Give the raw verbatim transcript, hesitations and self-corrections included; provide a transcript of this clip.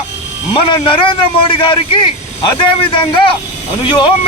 మన నరేంద్ర మోడీ గారికి, అదేవిధంగా హోమ్.